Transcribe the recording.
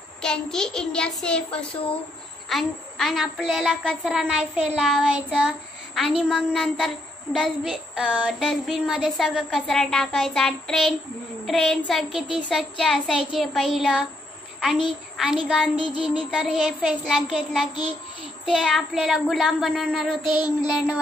कारण की India safe असू आणि आपल्याला कचरा नाही फैलावायचं आणि मग नंतर डस्टबिनमध्ये सगळं कचरा टाकायचा. ट्रेनचं किती स्वच्छ असायचे पहिलं. आणि गांधीजींनी तर हे फैसला घेतला की ते आपल्याला गुलाम बनवणार होते इंग्लंड.